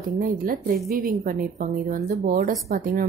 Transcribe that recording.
பார்த்தீங்கன்னா இதில் thread weaving பண்ணியிருப்பாங்க. இது வந்து பார்டர்ஸ் பார்த்தீங்கன்னா.